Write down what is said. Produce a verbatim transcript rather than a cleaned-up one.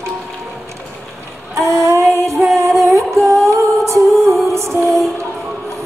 I'd rather go to the stake.